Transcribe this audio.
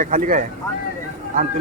खाली काय आहे? आणि.